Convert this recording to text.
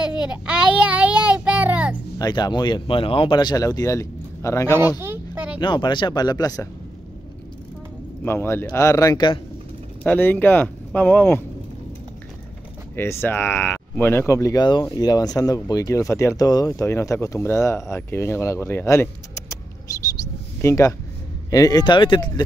Decir, ahí hay perros. Ahí está, muy bien. Bueno, vamos para allá, Lauti, dale. Arrancamos. ¿Para aquí? ¿Para aquí? No, para allá, para la plaza. Vamos, dale. Arranca. Dale, Inca. Vamos, vamos. Esa. Bueno, es complicado ir avanzando porque quiero olfatear todo y todavía no está acostumbrada a que venga con la correa. Dale. Inca. Esta vez te